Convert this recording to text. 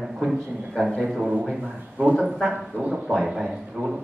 คุ้นชินกับการใช้ตัวรู้ให้มากรู้สั้นๆรู้แล้วปล่อยไปรู้แล้ว